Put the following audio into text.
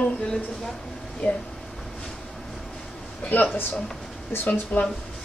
The little black one? Yeah. Not this one. This one's blunt.